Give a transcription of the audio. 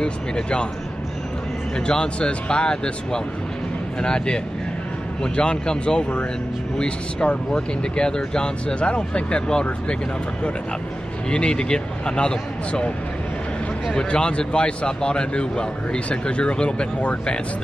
Introduced me to John. And John says, buy this welder. And I did. When John comes over and we start working together, John says, I don't think that welder's big enough or good enough. You need to get another one. So with John's advice, I bought a new welder. He said, because you're a little bit more advanced.